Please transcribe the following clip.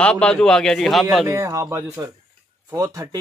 Half बाजू आ गया जी, half बाजू। हाफ बाजू सर 430।